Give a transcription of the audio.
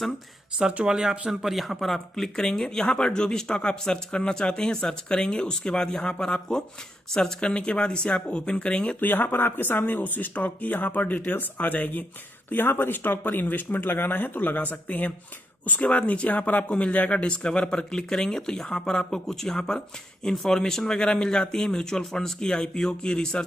Search वाले option पर यहाँ पर आप क्लिक करेंगे। यहाँ पर जो भी स्टॉक आप सर्च करना चाहते हैं सर्च करेंगे। उसके बाद यहाँ पर आपको सर्च करने के बाद इसे आप ओपन करेंगे तो यहाँ पर आपके सामने उस स्टॉक की यहाँ पर डिटेल्स आ जाएगी। तो यहाँ पर स्टॉक पर इन्वेस्टमेंट लगाना है तो लगा सकते हैं। उसके बाद नीचे यहाँ पर आपको मिल जाएगा डिस्कवर पर क्लिक करेंगे तो यहाँ पर आपको कुछ यहाँ पर इंफॉर्मेशन वगैरह मिल जाती है म्यूचुअल फंड्स की, आईपीओ की, रिसर्च।